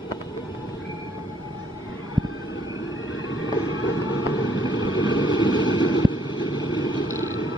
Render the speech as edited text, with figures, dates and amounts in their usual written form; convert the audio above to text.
(no speech)